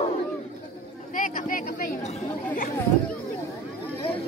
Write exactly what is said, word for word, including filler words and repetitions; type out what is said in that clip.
Café, café, café.